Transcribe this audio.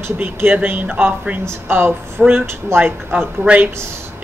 To be giving offerings of fruit like grapes.